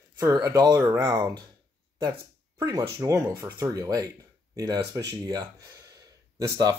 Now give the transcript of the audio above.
For $1 a round, that's pretty much normal for 308. You know, especially this stuff.